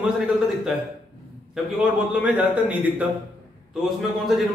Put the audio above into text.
धुआं से निकलता दिखता है, जबकि और बोतलों में ज्यादातर नहीं दिखता। तो उसमें कौन सा जिन?